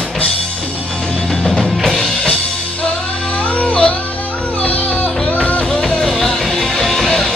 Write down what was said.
Oh, oh, oh, oh, I need a little.